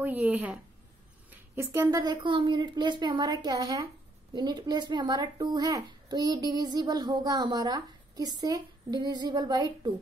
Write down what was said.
ये है। इसके अंदर देखो हम यूनिट प्लेस पे हमारा क्या है, यूनिट प्लेस में हमारा 2 है, तो ये डिविजिबल होगा हमारा किससे, डिविजिबल बाय 2।